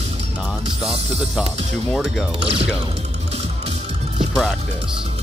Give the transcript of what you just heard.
Non-stop to the top. Two more to go. Let's go. Let's crack this.